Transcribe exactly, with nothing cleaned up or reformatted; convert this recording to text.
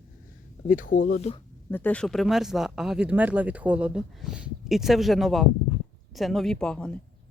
Від холоду. Не те, що примерзла, а відмерла від холоду. І це вже нова. Це нові пагони.